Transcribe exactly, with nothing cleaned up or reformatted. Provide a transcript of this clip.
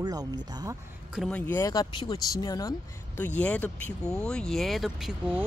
올라옵니다. 그러면 얘가 피고 지면은 또 얘도 피고 얘도 피고.